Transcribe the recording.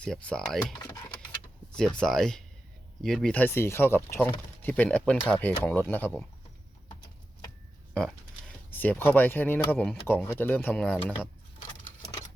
เสียบสาย USB Type C เข้ากับช่องที่เป็น Apple CarPlay ของรถนะครับผม เสียบเข้าไปแค่นี้นะครับผม กล่องก็จะเริ่มทำงานนะครับ